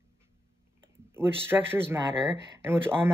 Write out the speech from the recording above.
Which structures matter and which all